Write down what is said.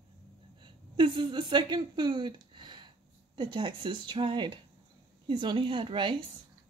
This is the second food that Jax has tried. He's only had rice.